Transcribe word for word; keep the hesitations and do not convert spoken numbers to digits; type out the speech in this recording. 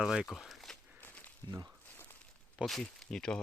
Далеко. Ну, поки нічого.